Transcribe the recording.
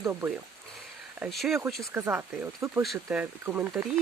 Доби. Що я хочу сказати? От ви пишете коментарі.